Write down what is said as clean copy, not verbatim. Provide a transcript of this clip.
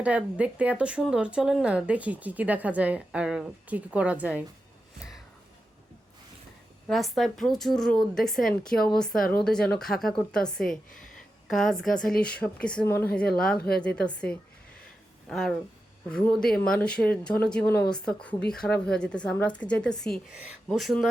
এটা দেখতে এত সুন্দর, চলেন না দেখি কি কি দেখা যায় আর কি কি করা যায়। রাস্তায় প্রচুর রোদ, দেখছেন কি অবস্থা, রোদে যেন খাকা করতেছে, গাছ গাছালি সব কিছু মনে হয় যে লাল হয়ে যেতেছে। আর রোদে মানুষের জনজীবন অবস্থা খুবই খারাপ হয়ে যেতেছে। আমরা আজকে যাইতেছি বসুন্ধরা।